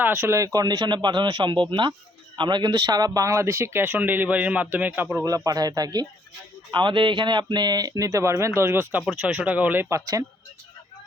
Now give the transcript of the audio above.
আসলে কন্ডিশনে পাঠানো সম্ভব না। আমরা কিন্তু সারা বাংলাদেশে ক্যাশ অন ডেলিভারির মাধ্যমে কাপড়গুলো পাঠিয়ে থাকি। আমাদের এখানে আপনি নিতে পারবেন 10 গজ কাপড় 600 টাকা হলেই পাচ্ছেন।